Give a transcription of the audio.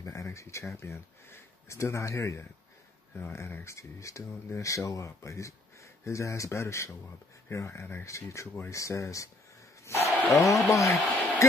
The NXT champion is still not here yet. You know, NXT. He still didn't show up, but his ass better show up here on NXT. Triple H says, oh my